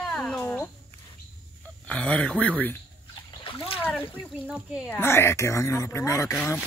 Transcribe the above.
No. A dar el juijuy. No a dar el juijuy, no que a... No, es que van a ir lo primero que van.